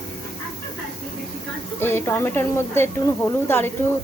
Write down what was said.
এই টমেটোর মধ্যে একটু হলুদ আর একটু।